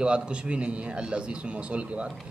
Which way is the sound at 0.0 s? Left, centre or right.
Right.